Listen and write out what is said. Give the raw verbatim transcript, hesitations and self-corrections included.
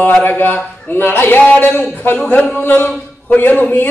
వారగా నడయాడన్ ఘలుఘల్లునన్ హొయలు.